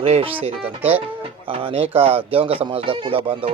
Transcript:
ಸುರೇಶ್ ಸೇರಿದಂತೆ ಅನೇಕ ದೇವಾಂಗ ಸಮಾಜದ ಕುಲ ಬಾಂಧವರು.